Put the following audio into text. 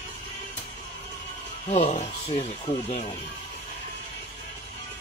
Oh, see if it cooled down.